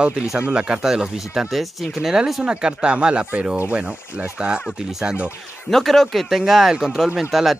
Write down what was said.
Utilizando la carta de los visitantes. Sí, en general es una carta mala, pero bueno, la está utilizando. No creo que tenga el control mental a